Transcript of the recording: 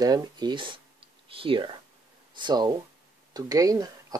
Them is here. So to gain